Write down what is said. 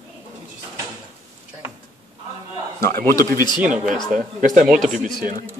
No, è molto più vicino questa, eh. Questa è molto più vicina.